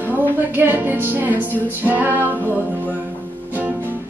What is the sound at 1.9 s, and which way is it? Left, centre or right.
Music, right.